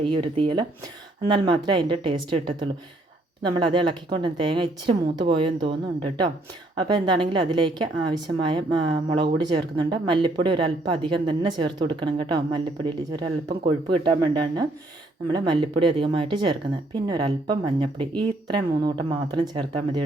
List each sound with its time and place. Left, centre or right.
0.0 s speech: right